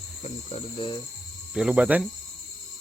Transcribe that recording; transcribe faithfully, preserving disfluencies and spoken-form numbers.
પણ કર દે. પેલું બતાય ને.